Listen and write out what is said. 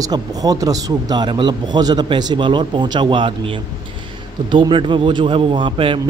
इसका बहुत रसूखदार है, मतलब बहुत ज़्यादा पैसे वाला और पहुंचा हुआ आदमी है। तो 2 मिनट में वो जो है वो वहाँ पे।